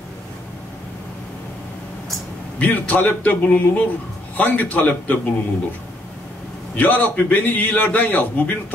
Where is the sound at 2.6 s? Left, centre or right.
Left.